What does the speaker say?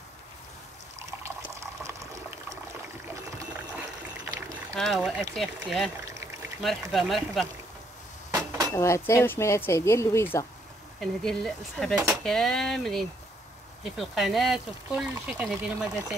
ها هو اتاي أختي، ها مرحبا مرحبا. هو اتاي واش من اتاي ديال لويزا. كنهدي لصحاباتي كاملين اللي في القناة وفي كل شيء، كنهدي لهم هذا.